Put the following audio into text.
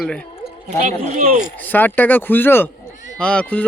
60 টাকা খুচরো? হ্যাঁ, খুচরো।